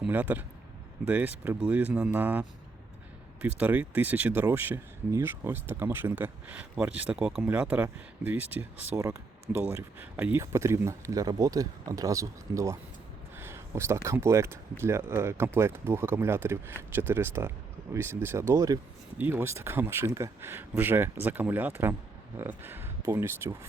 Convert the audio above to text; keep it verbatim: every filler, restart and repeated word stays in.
Акумулятор десь приблизно на півтори тисячі дорожче, ніж ось така машинка. Вартість такого акумулятора двісті сорок доларів. А їх потрібно для роботи одразу два. Ось так комплект для е, комплект двох акумуляторів чотириста вісімдесят доларів. І ось така машинка вже з акумулятором, е, повністю.